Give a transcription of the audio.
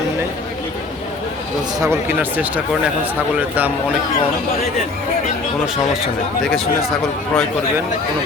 তো ছাগল কেনার চেষ্টা করেন। এখন ছাগলের দাম অনেক কম, কোনো সমস্যা নেই। দেখে শুনে ছাগল ক্রয় করবেন, কোনো।